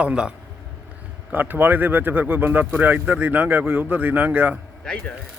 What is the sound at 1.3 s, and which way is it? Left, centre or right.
Speech, right.